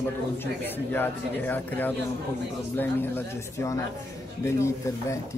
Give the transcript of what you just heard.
Patologie psichiatriche ha creato non pochi problemi nella gestione degli interventi.